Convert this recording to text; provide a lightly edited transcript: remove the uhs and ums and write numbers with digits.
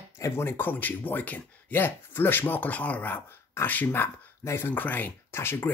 Everyone in Coventry, Wyken, yeah, flush Michael Hara out, Ashley Mapp, Nathan Crane, Tasha Griff.